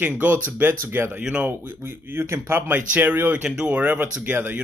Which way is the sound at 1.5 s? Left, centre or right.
Right.